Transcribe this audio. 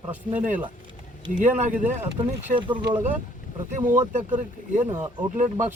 ಪ್ರಶ್ನೆನೇ ಇಲ್ಲ. ಈಗೇನಾಗಿದೆ, ಅಥಣಿ ಕ್ಷೇತ್ರದೊಳಗೆ ಪ್ರತಿ 30 ಎಕರೆಗೆ ಏನು ಔಟ್ಲೆಟ್ ಬಾಕ್ಸ್.